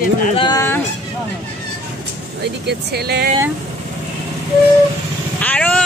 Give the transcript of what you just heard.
দাদা, ওইদিকে ছেলে, আরো।